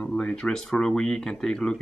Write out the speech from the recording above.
Let it rest for a week and take a look.